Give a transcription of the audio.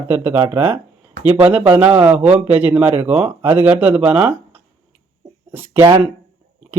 அடுத்தடுத்து காட்டுறேன். இப்போ வந்து பார்த்தீங்கன்னா ஹோம் பேஜ் இந்த மாதிரி இருக்கும். அதுக்கடுத்து வந்து பார்த்தீங்கன்னா ஸ்கேன்.